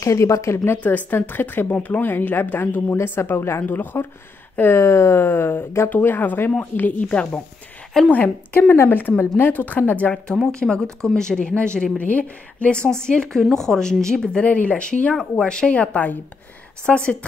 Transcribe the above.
هذه برك البنات c'est un très très bon plan، يعني العبد عنده مناسبة ولا عنده الآخر gâteau وها vraiment il est hyper bon. المهم كملنا من تما البنات ودخلنا directement كيما قلت لكم، جري هنا جري ملهيه، l'essentiel que نخرج نجيب الدراري العشية وعشايا طايب، ça c'est.